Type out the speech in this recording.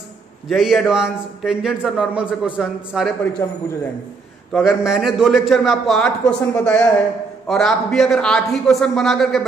JEE advance, tangents और normal से question सारे परीक्षा में पूछे जाएंगे। तो अगर मैंने 2 लेक्चर में आपको 8 क्वेश्चन बताया है और आप भी अगर 8 ही क्वेश्चन बना करके।